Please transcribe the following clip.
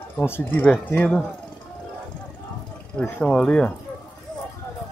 Estão se divertindo. Eles estão ali, ó.